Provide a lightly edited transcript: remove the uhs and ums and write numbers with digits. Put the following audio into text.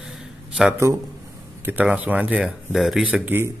Satu, kita langsung aja ya dari segi